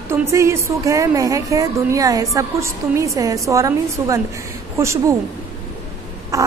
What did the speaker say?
तुमसे ही सुख है, महक है, दुनिया है, सब कुछ तुम्ही से है। सौरभ मीन्स सुगंध, खुशबू।